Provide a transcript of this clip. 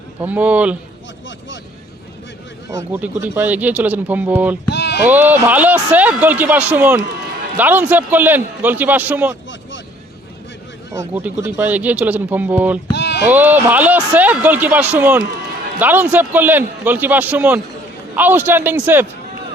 ভম্বল, ও গুটি গুটি পায়ে এগিয়ে চলেছেন ভম্বল। ও ভালো সেভ গোলকিপার সুমন, দারুণ সেভ করলেন গোলকিপার সুমন। ও গুটি গুটি পায়ে এগিয়ে চলেছেন ভম্বল। ও ভালো সেভ গোলকিপার সুমন, দারুণ সেভ করলেন goalkeeper Suman, outstanding save.